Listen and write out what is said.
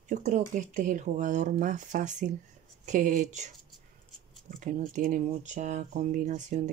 Yo creo que este es el jugador más fácil que he hecho, porque no tiene mucha combinación de